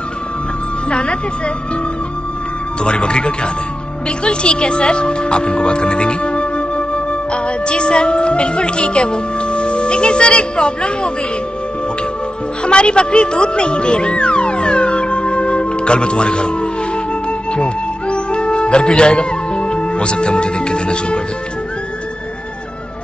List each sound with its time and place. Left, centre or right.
0.8 s speech: left
2.8 s speech: left
12.6 s music: left